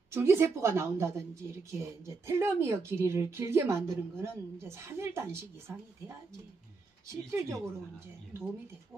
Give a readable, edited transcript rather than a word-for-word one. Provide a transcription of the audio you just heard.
줄기세포가 나온다든지 이렇게 이제 텔로미어 길이를 길게 만드는 거는 이제 3일 단식 이상이 돼야지 실질적으로 이제 도움이 되고.